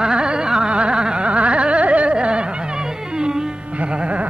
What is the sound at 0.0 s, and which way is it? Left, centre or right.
Gargling, right.